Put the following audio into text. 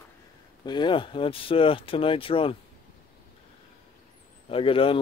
But yeah, that's tonight's run. I got to